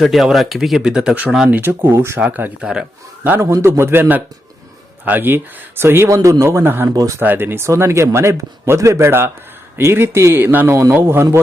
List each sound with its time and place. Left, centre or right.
0.0 s speech: centre
1.5 s a man's voice: right
2.2 s speech: centre
3.4 s a man's voice: right
6.8 s speech: right
7.2 s a man's voice: right
11.0 s speech: right